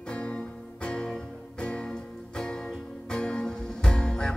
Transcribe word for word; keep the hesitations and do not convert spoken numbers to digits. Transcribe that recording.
When